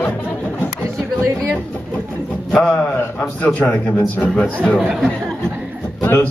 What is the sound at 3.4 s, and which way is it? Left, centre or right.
Speech, centre.